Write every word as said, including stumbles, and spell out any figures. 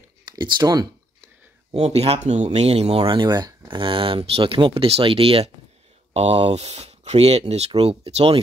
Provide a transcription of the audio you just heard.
It's done. Won't be happening with me anymore anyway. Um, so I came up with this idea of creating this group. It's only